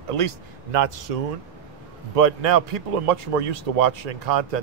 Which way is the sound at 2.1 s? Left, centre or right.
Right.